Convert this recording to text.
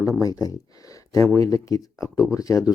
माहीत आहे. त्यामुळे नक्कीच ऑक्टोबरच्या.